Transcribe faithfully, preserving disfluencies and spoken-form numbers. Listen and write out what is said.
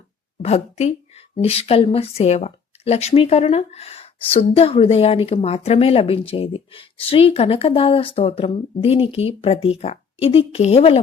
భక్తి, నిష్కల్మ సేవ. లక్ష్మీకరుణ శుద్ధ హృదయానికి మాత్రమే లభించేది. శ్రీ కనకధార స్తోత్రం దీనికి ప్రతీక. ఇది కేవలం.